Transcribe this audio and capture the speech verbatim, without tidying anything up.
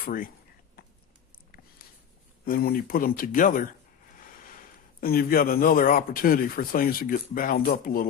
Free. Then when you put them together, then you've got another opportunity for things to get bound up a little.